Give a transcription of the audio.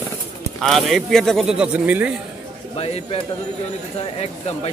আর এই পেয়ারটা কত চাচ্ছেন মিলি? ভাই এই পেয়ারটা যদি কেউ নিতে চায় একদম।